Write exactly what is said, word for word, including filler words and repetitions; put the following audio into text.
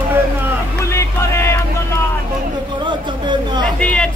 গুলি করে আন্দোলন বন্ধ করা যাবে না। দিয়ে।